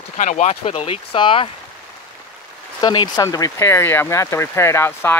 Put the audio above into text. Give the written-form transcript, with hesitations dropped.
To kind of watch where the leaks are. Still need some to repair here. I'm gonna have to repair it outside.